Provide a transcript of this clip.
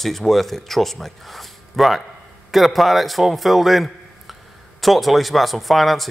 It's worth it, trust me. Right, get a PartEx form filled in. Talk to Lisa about some finance.